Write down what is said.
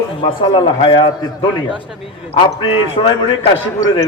মাসালাল হায়াতিদ দুনিয়া। আপনি সোনাইমুড়ি কাশীপুরের।